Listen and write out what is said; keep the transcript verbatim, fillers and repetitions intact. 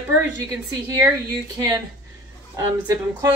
As you can see here, you can um, zip them closed.